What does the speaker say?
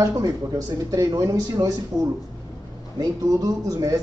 Comigo, porque você me treinou e não me ensinou esse pulo. Nem tudo os mestres.